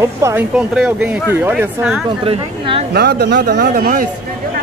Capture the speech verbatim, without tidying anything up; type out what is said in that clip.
Opa, encontrei alguém aqui. Olha só, encontrei. Nada, nada, nada mais.